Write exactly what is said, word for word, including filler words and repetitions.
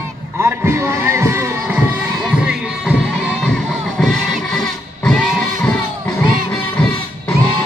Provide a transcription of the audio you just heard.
R P Wagh high school, Vasai.